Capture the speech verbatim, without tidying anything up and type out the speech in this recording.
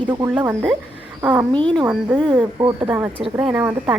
இதுக்குள்ளே வந்து மீன் வந்து போட்டு தான் வச்சுருக்கிறேன். ஏன்னா வந்து தண்ணி.